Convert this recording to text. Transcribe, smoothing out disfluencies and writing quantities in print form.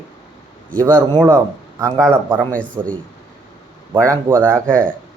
இவர் மூலம் அங்காள பரமேஸ்வரி வழங்குவதாக.